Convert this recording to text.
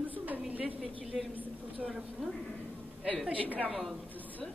Ve milletvekillerimizin fotoğrafını Evet, ekran alıntısı.